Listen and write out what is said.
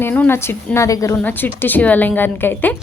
నేను నా దగ్గర ఉన్న చిట్టి శివలింగానికి అయితే.